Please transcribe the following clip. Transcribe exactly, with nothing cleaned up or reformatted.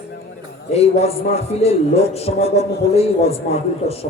এই ওয়াজ মাহফিলে লোক সমাগম হলেই ওয়াজ মাহফিলটা।